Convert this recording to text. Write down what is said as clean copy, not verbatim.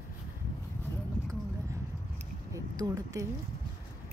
तोड़ते हुए।